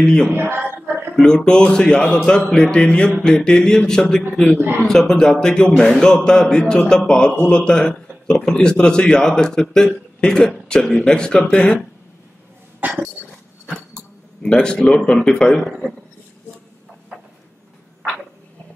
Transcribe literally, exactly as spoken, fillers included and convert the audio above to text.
Pluto से याद होता है प्लेटेनियम। प्लेटेनियम शब्द से अपन जानते हैं कि वो महंगा होता है, रिच होता है, पावरफुल होता है, तो अपन इस तरह से याद रख सकते हैं। ठीक है, चलिए नेक्स्ट करते हैं। नेक्स्ट लो ट्वेंटी फाइव।